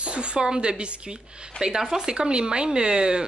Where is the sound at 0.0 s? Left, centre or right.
Right.